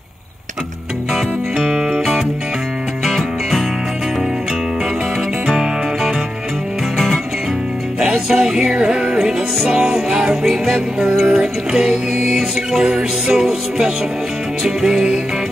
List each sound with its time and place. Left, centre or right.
1.7 s music: right
3.1 s music: centre
8.3 s music: centre